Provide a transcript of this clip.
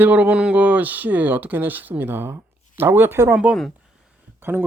걸어보는 것이 어떻게나 싶습니다. 나고야 패로 한번 가는.